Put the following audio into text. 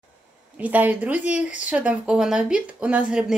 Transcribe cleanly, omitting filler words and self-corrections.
Вітаю, друзі! Що там в кого на обід? У нас грибний.